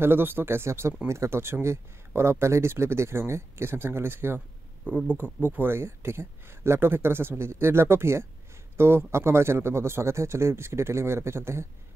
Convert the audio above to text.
Hello दोस्तों, कैसे आप सब? उम्मीद करता हूँ अच्छे होंगे। और आप पहले ही डिस्प्ले पे देख रहे होंगे कि सैमसंग गैलेक्सी की बुक हो रही है, ठीक है। लैपटॉप एक तरह से समझ लीजिए, ये लैपटॉप ही है। तो आपका हमारे चैनल पे बहुत बहुत स्वागत है। चलिए इसकी डिटेलिंग वगैरह पे चलते हैं।